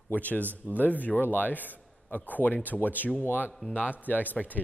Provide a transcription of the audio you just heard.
which is live your life according to what you want, not the expectations.